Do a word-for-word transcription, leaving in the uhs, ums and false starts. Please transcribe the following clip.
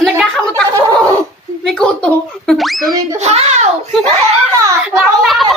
Nagkakamot ako! May kuto. Tumingin ka. How? Ako na! Ako na!